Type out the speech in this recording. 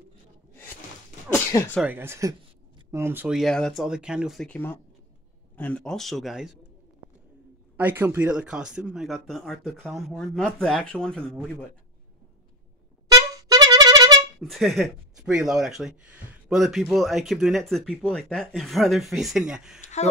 Sorry, guys. So yeah, that's all the Candyolf that came out. And also, guys, I completed the costume. I got the Art the Clown horn. Not the actual one from the movie, but it's pretty loud, actually. But the people, I keep doing that to the people like that in front of their face, and yeah.